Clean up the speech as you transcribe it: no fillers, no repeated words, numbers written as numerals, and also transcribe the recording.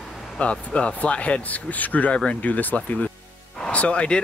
flathead screwdriver and do this lefty loose. So I did